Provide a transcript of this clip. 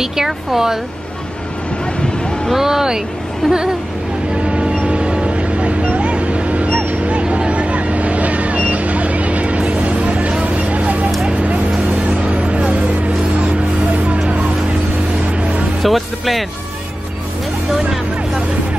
Be careful. Uy. So what's the plan? Let's go na.